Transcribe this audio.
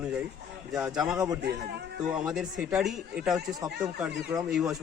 অনুযায়ী জামা কাপড় দিয়ে থাকি। তো আমাদের সেটারই এটা হচ্ছে সপ্তম কার্যক্রম এই বছর।